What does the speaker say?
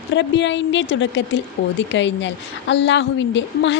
റബീഇന്റെ തുടക്കത്തിൽ ഓതിക്കഴിഞ്ഞാൽ അള്ളാഹുവിന്റെ.